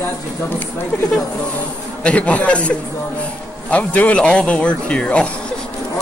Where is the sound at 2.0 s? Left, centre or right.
Centre.